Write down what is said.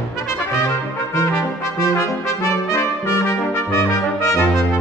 (no speech)